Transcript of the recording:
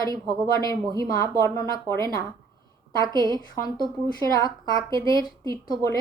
ভগবানের মহিমা বর্ণনা করে না, তাকে সন্ত পুরুষেরা কাকেদের তীর্থ বলে।